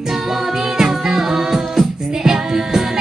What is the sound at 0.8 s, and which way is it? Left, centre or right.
Music, centre.